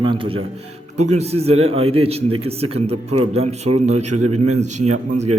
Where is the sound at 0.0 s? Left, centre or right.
Right.